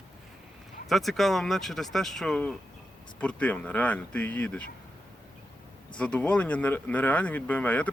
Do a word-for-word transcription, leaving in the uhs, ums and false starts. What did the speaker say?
Ця цікава мене через те, що спортивна, реально, ти їдеш. Задоволення нере- нереальне від B M W. Я